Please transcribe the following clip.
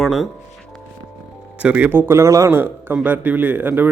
ആണ്. ചെറിയ പൂക്കുലകളാണ് കമ്പാരിറ്റീവ്ലി എന്റെ.